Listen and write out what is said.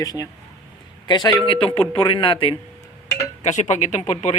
Niya. Kaysa yung itong pudpurin natin. Kasi pag itong pudpurin